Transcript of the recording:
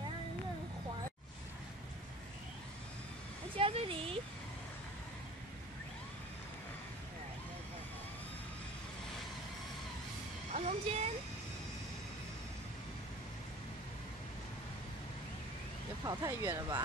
滑。我骑到这里。滑中间。也跑太远了吧？